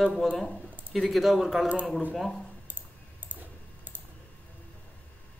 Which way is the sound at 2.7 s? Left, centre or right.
Right.